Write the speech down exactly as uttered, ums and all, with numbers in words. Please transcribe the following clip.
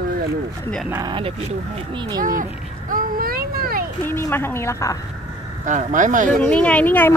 เลยอะลูก เดี๋ยวนะ เดี๋ยวพี่ดูให้ นี่นี่นี่นี่ เอาไม้ใหม่ นี่นี่มาทางนี้แล้วค่ะ อ่าไม้ใหม่ ดึงนี่ไงนี่ไง